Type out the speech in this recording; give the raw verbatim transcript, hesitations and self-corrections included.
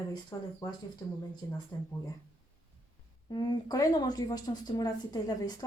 Lewej strony właśnie w tym momencie następuje. Kolejną możliwością stymulacji tej lewej strony.